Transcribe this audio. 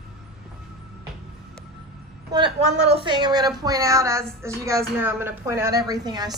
One little thing I'm going to point out, as you guys know, I'm going to point out everything I